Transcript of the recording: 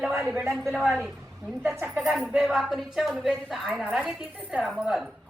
పిలవాలి, వీళ్ళని పిలవాలి, ఇంత చక్కగా నువ్వే వాక్కునిచ్చావు, నువ్వే తీసావు. ఆయన అలాగే తీసేశారు అమ్మవారు.